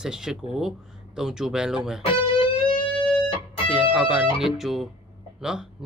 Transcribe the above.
18ကို3ကြိုးပန်းလုံးမယ်။ပြီးရင်အောက်က2ကြိုးနော်။